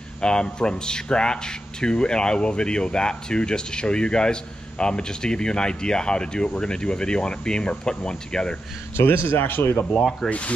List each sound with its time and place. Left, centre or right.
0.2 s speech: left
8.9 s speech: left
10.2 s speech: centre